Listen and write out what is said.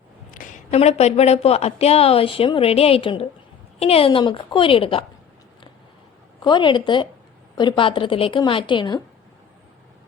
നമ്മുടെ പരിപ്പുവട ഇപ്പോൾ അത്യാവശ്യം റെഡി ആയിട്ടുണ്ട്. ഇനി അത് നമുക്ക് കോരിയെടുക്കാം. കോരിയെടുത്ത് ഒരു പാത്രത്തിലേക്ക് മാറ്റുകയാണ്.